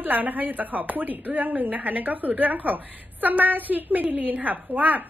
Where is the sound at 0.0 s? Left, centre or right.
Right.